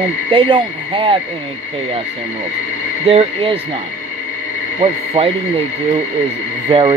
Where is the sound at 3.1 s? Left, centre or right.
Right.